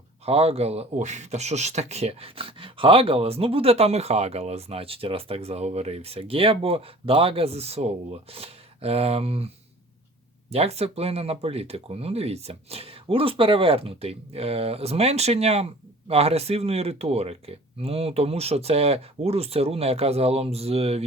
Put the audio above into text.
Хагала. Ой, та що ж таке? Хагалас? Ну, буде там і Хагалас, значить, раз так заговорився. Гебо, Дагаз і Соуло. Як це вплине на політику? Ну, дивіться. Урус перевернутий. Зменшення агресивної риторики. Ну, тому що це Урус, це руна, яка загалом з